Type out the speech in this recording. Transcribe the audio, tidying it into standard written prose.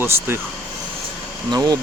Холостих. На.